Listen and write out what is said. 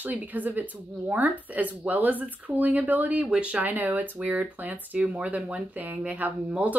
Because of its warmth as well as its cooling ability, which I know it's weird, plants do more than one thing. They have multiple